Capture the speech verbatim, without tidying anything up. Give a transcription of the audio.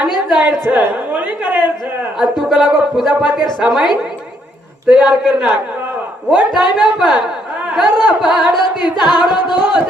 जायचं. आंघोळी करायचं. आणि तू कला को पूजा पातेर सामाईन तयार करणार. वो टाइम पर कर पाडती जारो तो.